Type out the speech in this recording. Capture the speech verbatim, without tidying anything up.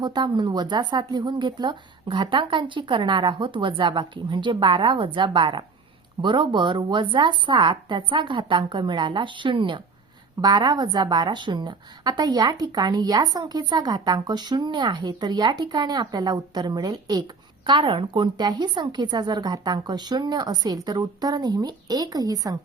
होता म्हणून वजा सात लिहून घेतलं. घातांकांची करणार आहोत वजाबाकी, म्हणजे बारा वजा बारा बरोबर वजा सात, त्याचा घातांक मिळाला शून्य. बारा वजा बारा शून्य. आता या ठिकाणी या संख्येचा घातांक शून्य आहे, तर या ठिकाणी आपल्याला उत्तर मिळेल एक, कारण कोणत्याही संख्येचा जर घातांक शून्य असेल तर उत्तर नेहमी एक ही संख्या.